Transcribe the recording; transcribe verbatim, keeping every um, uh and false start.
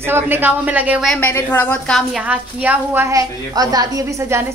सब अपने कामों में लगे हुए हैं। मैंने थोड़ा बहुत काम यहाँ किया हुआ है और दादी अभी सजाने।